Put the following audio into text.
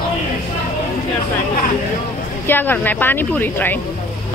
क्या करना है? पानी पूरी ट्राई।